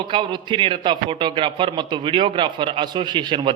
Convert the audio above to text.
ವೃತ್ತಿನಿರತ photographer ಮತ್ತು videographer association.